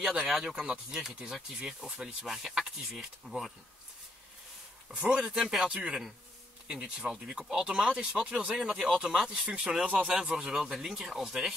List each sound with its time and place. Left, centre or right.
0.0 s speech: centre
5.0 s speech: centre
8.7 s speech: centre